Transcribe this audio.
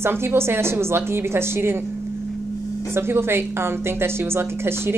Some people say that she was lucky because she didn't. Some people think that she was lucky because she